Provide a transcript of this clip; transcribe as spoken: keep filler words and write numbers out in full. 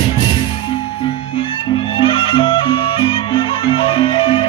(no speech)